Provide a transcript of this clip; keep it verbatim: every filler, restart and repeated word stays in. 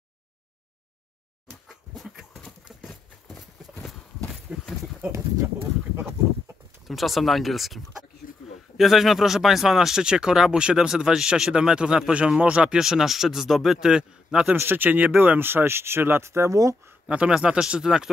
Tymczasem na angielskim. Jesteśmy, proszę Państwa, na szczycie Korabu, siedemset dwadzieścia siedem metrów nad poziomem morza. Pierwszy nasz szczyt zdobyty. Na tym szczycie nie byłem sześć lat temu. Natomiast na te szczyty, na które